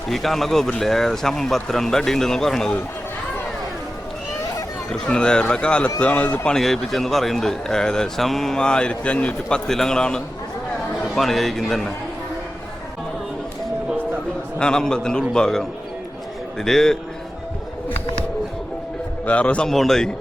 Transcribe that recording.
ഈ കാണുന്ന ഗോപുരില്ലേ ഏകദേശം 52 അടി ഉണ്ടെന്ന് പറയണത്. കൃഷ്ണദേവരുടെ കാലത്താണ് ഇത് പണി കഴിപ്പിച്ചെന്ന് പറയുന്നുണ്ട്. ഏകദേശം 1510 ഇത് പണി കഴിക്കുന്നത് തന്നെ. ആണ് അമ്പലത്തിന്റെ ഉൾഭാഗം. ഇതില് വേറൊരു സംഭവം ഉണ്ടായി.